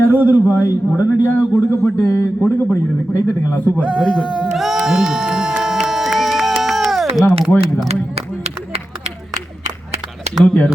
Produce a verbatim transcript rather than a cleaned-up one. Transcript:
அறுபது ரூபாய் உடனடியாக கொடுக்கப்பட்டு கொடுக்கப்படுகிறது. கைத்தட்டுங்களா? Super, very good, very good. எல்லாம் நம்ம கோயிலுக்கு தான். நூத்தி அறுபது.